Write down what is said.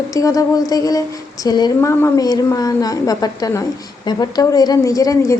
সত্যি কথা বলতে গেলে ছেলের মা বা মেয়ের মা নয়, ব্যাপারটা নয়, ব্যাপারটা হলো এরা নিজেরা নিজেদের।